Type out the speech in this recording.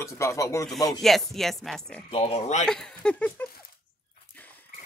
It's about. It's about women's emotions. Yes, yes, master. Doggone right.